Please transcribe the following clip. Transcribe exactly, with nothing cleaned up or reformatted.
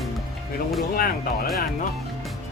ไปลงมาดูข้างล่างต่อแล้วกันเนาะ